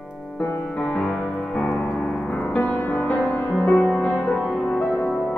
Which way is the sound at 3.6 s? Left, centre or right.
Centre.